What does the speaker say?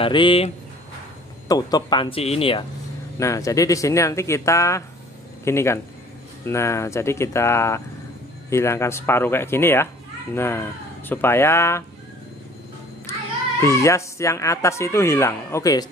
Dari tutup panci ini ya. Nah, jadi di sini nanti kita gini kan. Nah, jadi kita hilangkan separuh kayak gini ya. Nah, supaya bias yang atas itu hilang. Oke.